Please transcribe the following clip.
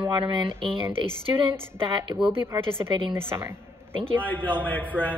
Waterman and a student that will be participating this summer. Thank you. Hi, DELMAC friends.